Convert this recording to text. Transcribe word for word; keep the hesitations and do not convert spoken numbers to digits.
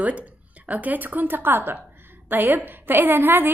Okay، تكون تقاطع. طيب، فإذا هذه.